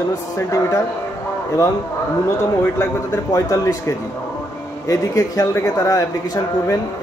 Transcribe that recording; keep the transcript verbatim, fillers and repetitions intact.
Centimetre এবং ন্যূনতম wait লাগবে তাদের পঁয়তাল্লিশ কেজি। এদিকে খেয়াল রেখে তারা অ্যাপ্লিকেশান করবেন।